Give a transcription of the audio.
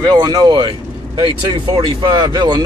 Illinois. Hey, 245 Illinois.